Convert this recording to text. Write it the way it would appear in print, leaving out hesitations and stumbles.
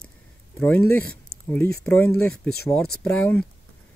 Bräunlich, olivbräunlich bis schwarzbraun.